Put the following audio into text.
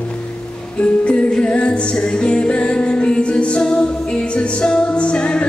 一个人在夜半，一直走，一直走，在。